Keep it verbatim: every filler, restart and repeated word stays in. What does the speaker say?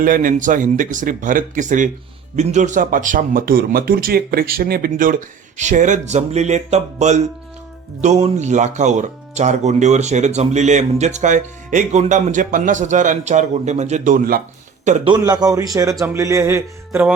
कल्याण यांचा हिंदकेसरी भारत केसरी बिंजोडचा पातशाह मथुर. मथुरची एक प्रेक्षणीय बिंजोड शर्यत जमलेली आहे तब्बल दोन लाखावर. चार गोंडेवर शर्यत जमलेली आहे. म्हणजेच काय, एक गोंडा म्हणजे पन्नास हजार आणि चार गोंडे म्हणजे दोन लाख. तर दोन लाखावर ही शर्यत जमलेली आहे. तर.